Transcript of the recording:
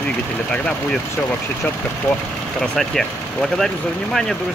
Двигателя. Тогда будет все вообще четко по красоте. Благодарю за внимание, друзья.